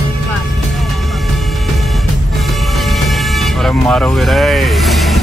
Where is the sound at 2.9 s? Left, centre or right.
Centre.